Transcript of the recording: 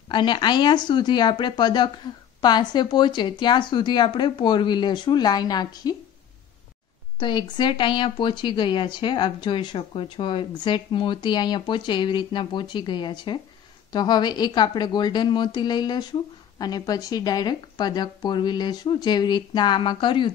અને અહીંયા સુધી આપણે પદક પાસે પહોંચે ત્યાં સુધી આપણે પોરવી લેશું લાઈન આખી. તો એક્ઝેક્ટ અહીંયા પહોંચી ગયા છે, આપ જોઈ શકો છો એક્ઝેક્ટ મોતી અહીંયા પહોંચે એવી રીતના પહોંચી ગયા છે. તો હવે એક આપણે ગોલ્ડન મોતી લઈ લેશું અને પછી ડાયરેક્ટ પદક પોરવી લેશું, જેવી રીતના આમાં કર્યું.